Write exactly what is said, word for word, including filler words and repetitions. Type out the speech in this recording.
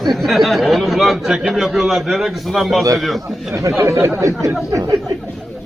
Oğlum lan çekim yapıyorlar. Ne rakısından bahsediyorsun?